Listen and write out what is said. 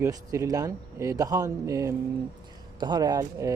Gösterilen daha reel.